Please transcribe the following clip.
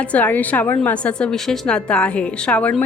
आणि श्रावण मासाचं विशेष नातं आहे. श्रावण.